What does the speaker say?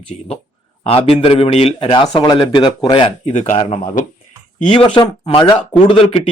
ചെയ്യുന്നു. ആഭ്യന്തര വിപണിയിൽ രാസവള ലഭ്യത കുറയാൻ ഇത് കാരണമാകും. ഈ വർഷം മഴ കൂടുതൽ കിട്ടി.